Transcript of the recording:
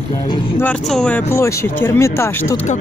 Дворцовая площадь, Эрмитаж. Тут